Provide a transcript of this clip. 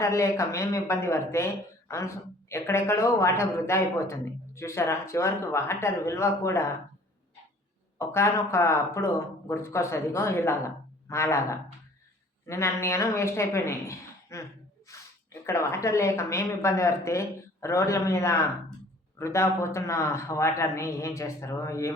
లేక మేము ఇబ్బంది పడితే ఎక్కడెక్కడో వాటర్ వృధా అయిపోతుంది. చూసారా? చివరికి వాటర్ విలువ కూడా ఒకానొక అప్పుడు గుర్తుకొస్తుంది. ఇగో ఇలాగా మాలాగా నేను అన్ని వేస్ట్ అయిపోయినాయి. ఇక్కడ వాటర్ లేక మేము ఇబ్బంది పడితే రోడ్ల మీద వృధా పోతున్న వాటర్ని ఏం చేస్తారు? ఏం?